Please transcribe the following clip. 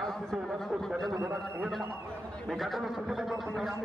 ආශිසව ගත්තොත් ගැටලු ගොඩක් තියෙනවා. මේ ගැටලු පිළිබඳව අපි යම්.